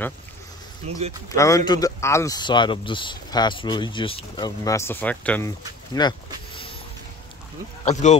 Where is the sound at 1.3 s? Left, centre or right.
Centre.